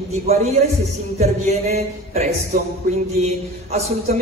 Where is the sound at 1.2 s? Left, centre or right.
Right.